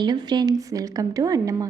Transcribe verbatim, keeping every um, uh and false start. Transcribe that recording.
Hello friends, welcome to Annamma.